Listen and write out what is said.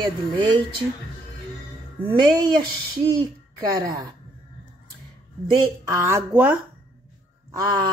De leite, meia xícara de água. A